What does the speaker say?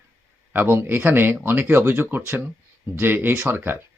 এবং এখানে অনেকে অভিযোগ করছেন যে এই সরকার